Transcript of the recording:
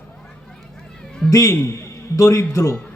দিন দরিদ্র।